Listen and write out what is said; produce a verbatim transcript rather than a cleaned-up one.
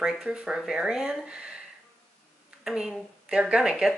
Breakthrough for Avarian. I mean, they're gonna get